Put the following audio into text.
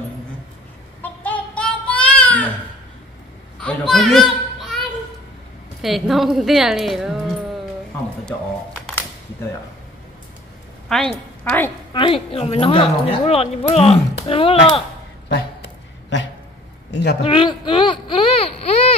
Thì nông tiền liền luôn. Không phải cho chị tôi ạ. Ai ai ai, mình nó bố lọ, bố lọ, bố lọ. Đây, đây, đứng ra.